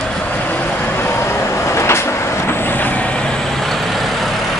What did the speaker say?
(no speech)